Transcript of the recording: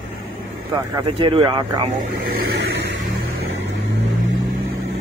Tak a teď jedu já, kámo.